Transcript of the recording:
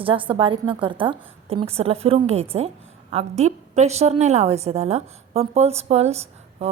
जास्त बारीक न करता ते मिक्सरला फिरून घ्यायचं आहे. अगदी प्रेशर नाही लावायचं त्याला, पण पल्स पल्स.